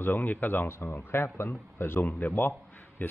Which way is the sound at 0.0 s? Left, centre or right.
Left.